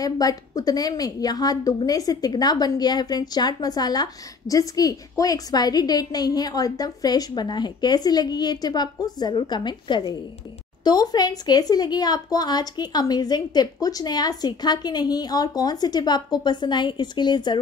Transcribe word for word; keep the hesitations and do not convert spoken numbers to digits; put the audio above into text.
But उतने में यहाँ दुगने से तिगना बन गया है फ्रेंड्स चाट मसाला, जिसकी कोई एक्सपायरी डेट नहीं है और एकदम फ्रेश बना है। कैसी लगी ये टिप आपको ज़रूर कमेंट करें। तो फ्रेंड्स कैसी लगी आपको आज की अमेजिंग टिप, कुछ नया सीखा कि नहीं और कौन सी टिप आपको पसंद आई, इसके लिए ज़रूर।